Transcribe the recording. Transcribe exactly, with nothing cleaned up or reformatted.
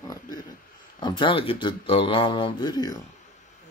I did it. I'm trying to get the alarm on video.